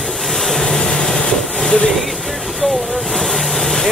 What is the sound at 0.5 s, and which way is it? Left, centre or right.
Vehicle, left.